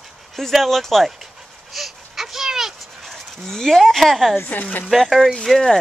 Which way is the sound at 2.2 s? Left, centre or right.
Centre.